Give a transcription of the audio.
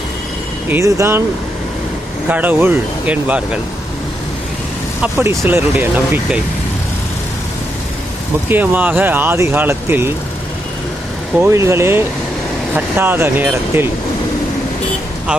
இதுதான் கடவுள் என்பார்கள். அப்படி சிலருடைய நம்பிக்கை. முக்கியமாக ஆதி காலத்தில் கோயில்களே கட்டாத நேரத்தில்.